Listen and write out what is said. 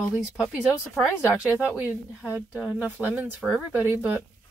All these puppies. I was surprised, actually. I thought we had enough lemons for everybody, but